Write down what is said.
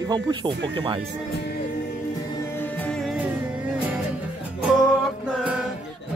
E vamos pro show um pouquinho mais.